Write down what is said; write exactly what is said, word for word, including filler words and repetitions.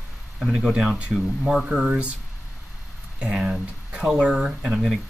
I'm gonna go down to markers and color, and I'm gonna